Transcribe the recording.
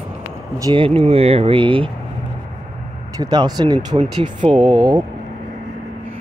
January 2024.